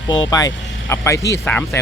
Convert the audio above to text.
โปรไปเอาไปที่